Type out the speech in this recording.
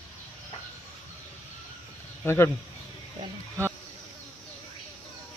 କାଟୁ।